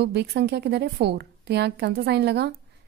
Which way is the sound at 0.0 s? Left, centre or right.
Right.